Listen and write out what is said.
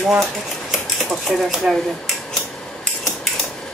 Morgen wat verder kruiden.